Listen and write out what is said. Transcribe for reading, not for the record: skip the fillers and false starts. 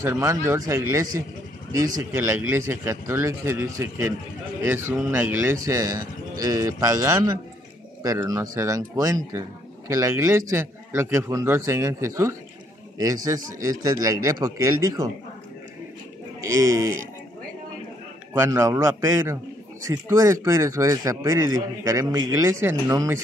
Hermanos de otra iglesia dice que la iglesia católica dice que es una iglesia pagana, pero no se dan cuenta que la iglesia, lo que fundó el Señor Jesús, esta es la iglesia, porque Él dijo, cuando habló a Pedro, si tú eres Pedro, sobre esa piedra edificaré mi iglesia, no mis